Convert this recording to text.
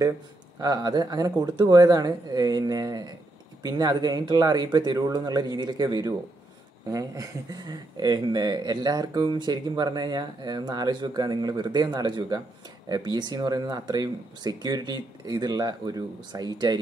അത് അങ്ങനെ കൊടുത്തു പോയതാണ്. പിന്നെ അത് കഴിഞ്ഞിട്ടുള്ള അറിയിപ്പേ തരുള്ളൂ എന്നുള്ള രീതിയിലൊക്കെ വരുമോ? പിന്നെ എല്ലാവർക്കും ശരിക്കും പറഞ്ഞു കഴിഞ്ഞാൽ ഒന്ന് ആലോചിച്ച് നോക്കുക, നിങ്ങൾ വെറുതെ ഒന്ന് ആലോചിച്ച് നോക്കുക. PSC എന്ന് പറയുന്നത് അത്രയും സെക്യൂരിറ്റി ഇതുള്ള ഒരു സൈറ്റായിരിക്കും.